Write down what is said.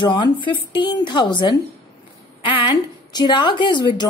Withdrawn 15,000 and Chirag has withdrawn.